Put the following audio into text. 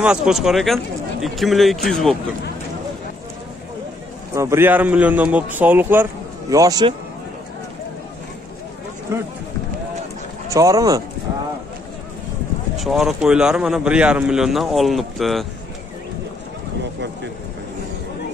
Emas, qo'chqor ekan, 2 million 200 bo'pti. Mana 1,5 milliondan bo'pti sovliqlar. Yoshi? 4. Chorimi? Ha. Chori qo'ylari mana 1,5 milliondan olinibdi.